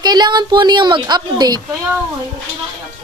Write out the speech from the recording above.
Kailangan po niyang mag-update. Kaya nga, kailangan.